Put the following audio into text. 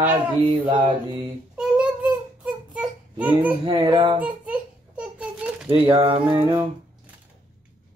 Giladi Bimhera B'Yamenu.